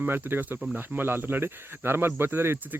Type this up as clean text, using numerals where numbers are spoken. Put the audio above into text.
ಮಾಡ್ತಿದ್ರೆ ಈಗ ಸ್ವಲ್ಪ normal already normal ಬರ್ತಿದ್ದಾರೆ. ಇತ್ತೀಚೆಗೆ.